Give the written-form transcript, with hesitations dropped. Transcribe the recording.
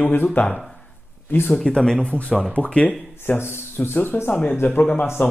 O resultado. Isso aqui também não funciona, porque se os seus pensamentos e a programação